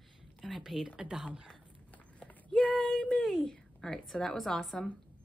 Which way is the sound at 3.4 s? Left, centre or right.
Centre.